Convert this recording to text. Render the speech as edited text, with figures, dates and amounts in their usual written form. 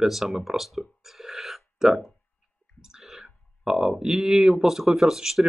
Самый простой. Так. И после хода ферзь c4.